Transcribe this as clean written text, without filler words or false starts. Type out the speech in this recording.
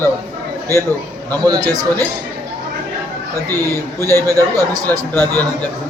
పేర్లు నమోదు చేసుకొని ప్రతి పూజ అయిపోయేటప్పుడు అదృష్టలక్ష్మి డ్రా తీయడం జరుగుతుంది.